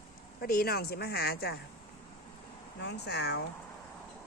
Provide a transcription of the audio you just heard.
พอดีน้องสิมาหาจ้ะ น้องสาว